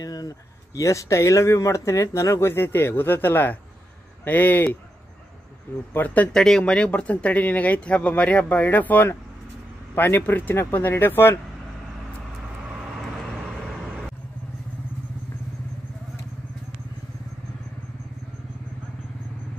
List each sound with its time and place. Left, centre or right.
0.0 s a sound: left
0.7 s speech: left
5.9 s speech: left